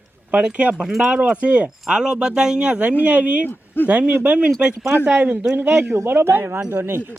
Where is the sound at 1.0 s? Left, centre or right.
Right.